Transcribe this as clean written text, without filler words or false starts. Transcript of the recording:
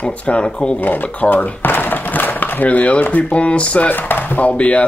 Looks kind of cool. Well, the card. Here are the other people in the set. I'll be